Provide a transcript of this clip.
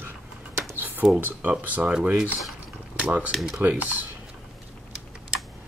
It folds up sideways, locks in place.